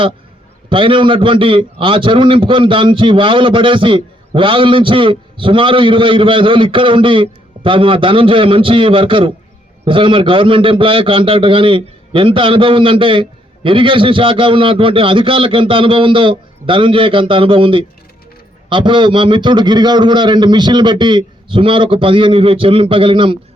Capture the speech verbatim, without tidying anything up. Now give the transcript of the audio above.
పైన ఉన్నటువంటి ఆ చెరువు నింపుకొని దాని నుంచి వాగులు పడేసి వాగుల నుంచి సుమారు ఇరవై ఇరవై ఐదు రోజులు ఇక్కడ ఉండి పాపం ఆ ధనంజయ మంచి వర్కరు. నిజంగా మరి government employee, contractor కానీ ఎంత అనుభవం ఉందంటే ఇరిగేషన్ శాఖ ఉన్నటువంటి అధికారులకు ఎంత అనుభవం ఉందో ధనంజయకు అంత అనుభవం ఉంది. అప్పుడు మా మిత్రుడు గిరిగౌడ్ కూడా రెండు మిషన్లు పెట్టి సుమారు ఒక పదిహేను ఇరవై చెరువులు నింపగలిగినాం.